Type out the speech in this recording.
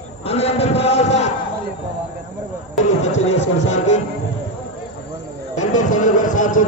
అందరూ ఎంపైర్స్ రావాలి సార్. పరిచయం చేసుకోండి సార్కి. ఎంపైర్స్ అందరూ కూడా సార్.